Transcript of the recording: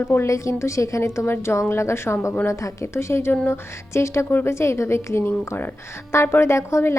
পড়লে কিন্তু সেখানে তোমার জং লাগার সম্ভাবনা থাকে। তো সেই জন্য চেষ্টা করবে যে এইভাবে ক্লিনিং করার। তারপরে দেখো আমি।